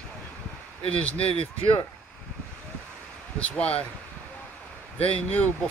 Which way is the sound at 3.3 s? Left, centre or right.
Left.